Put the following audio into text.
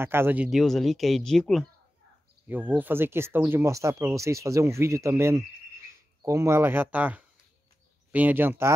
Na casa de Deus ali, que é edícula. Eu vou fazer questão de mostrar para vocês, fazer um vídeo também como ela já tá bem adiantada.